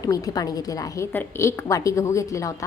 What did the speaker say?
मी इथे पाणी घेतलेलं आहे. तर एक वाटी गहू घेतलेला होता.